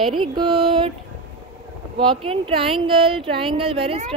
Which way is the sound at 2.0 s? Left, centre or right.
Right.